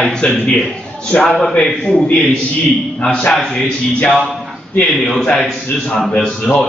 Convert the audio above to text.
正电，所以它会被负电吸引。然后下学期教电流在磁场的时候。